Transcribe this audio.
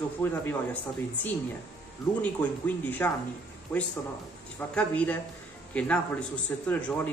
Fuori da vivaio è stato Insigne, l'unico in 15 anni. Questo no, ti fa capire che il Napoli sul settore giovanile.